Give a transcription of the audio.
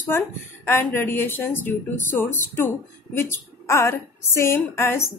1 and radiations due to source 2, which are same as